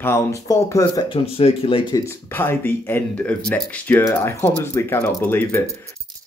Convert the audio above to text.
For perfect uncirculated by the end of next year. I honestly cannot believe it.